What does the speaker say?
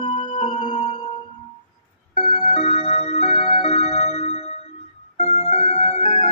(no speech)